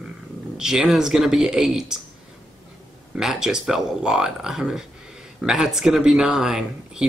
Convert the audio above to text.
Jenna's gonna be 8. Matt just fell a lot. Matt's gonna be 9. He